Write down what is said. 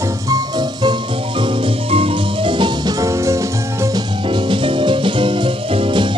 (no speech)